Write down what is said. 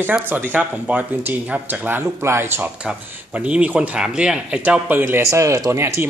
ครับสวัสดีครับผมบอยปืนจีนครับจากร้านลูกปลายช็อปครับวันนี้มีคนถามเรื่องไอ้เจ้าปืนเลเซอร์ตัวเนี้ยที่